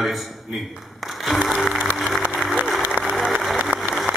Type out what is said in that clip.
Nin.